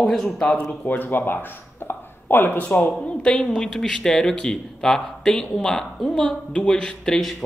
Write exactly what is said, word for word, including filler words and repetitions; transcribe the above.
O resultado do código abaixo? Tá? Olha, pessoal, não tem muito mistério aqui, tá? Tem uma, uma, duas, três.